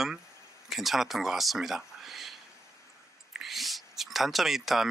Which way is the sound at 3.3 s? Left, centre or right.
Centre.